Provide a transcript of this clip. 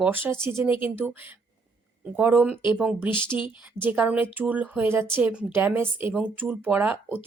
বর্ষার সিজনে কিন্তু গরম এবং বৃষ্টি, যে কারণে চুল হয়ে যাচ্ছে ড্যামেজ এবং চুল পড়া।